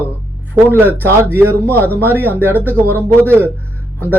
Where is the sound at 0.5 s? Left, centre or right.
Centre.